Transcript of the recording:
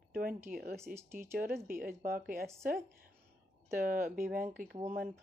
20 ٲسۍ أسۍ ٹیٖچٲرٕس، بیٚیہِ ٲسۍ باقٕے اَسہِ سۭتۍ، تہٕ بیٚیہِ بینکٕکۍ وُمَن۔